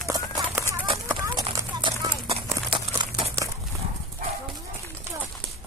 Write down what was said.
Vamos isso.